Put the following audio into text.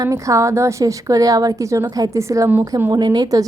আমি খাওয়া দাওয়া শেষ করে আবার কি যেন খাইতেছিলাম, মুখে মনে নেই। তো।